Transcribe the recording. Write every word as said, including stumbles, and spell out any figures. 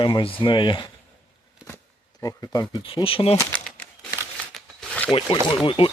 З неї. Трохи там підсушено. Ой, ой, ой, ой, ой.